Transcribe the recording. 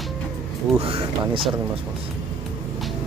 Punisher nih mas.